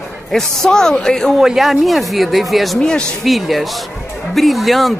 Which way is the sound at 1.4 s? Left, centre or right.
Centre.